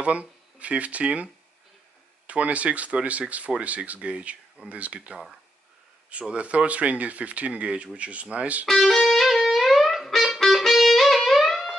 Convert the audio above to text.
15, 26, 36, 46 gauge on this guitar. So the third string is 15 gauge, which is nice.